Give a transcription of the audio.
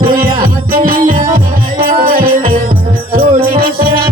তুই হাতিয়া। সরিষা।